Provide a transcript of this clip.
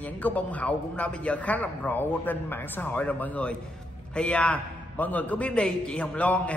Những cái bông hậu cũng đã bây giờ khá rầm rộ trên mạng xã hội rồi mọi người. Thì mọi người cứ biết đi, chị Hồng Loan ngày.